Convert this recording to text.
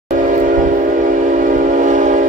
(no speech)